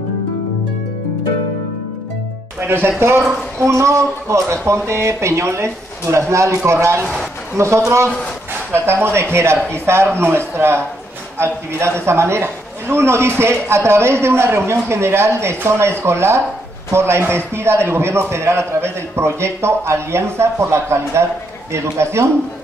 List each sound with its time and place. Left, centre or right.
2.6 s a man's voice: right